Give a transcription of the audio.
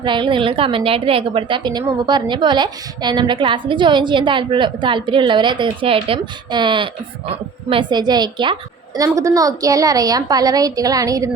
അഭിപ്രായങ്ങൾ നിങ്ങൾ കമൻറ്റായിട്ട് രേഖപ്പെടുത്തുക. പിന്നെ മുമ്പ് പറഞ്ഞ പോലെ നമ്മുടെ ക്ലാസ്സിൽ ജോയിൻ ചെയ്യാൻ താല്പര്യമുള്ളവരെ തീർച്ചയായിട്ടും മെസ്സേജ് അയയ്ക്കുക. നമുക്കിത് നോക്കിയാൽ അറിയാം, പല റേറ്റുകളാണ്.